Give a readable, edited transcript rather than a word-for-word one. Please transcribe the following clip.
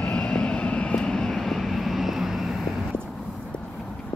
(no speech)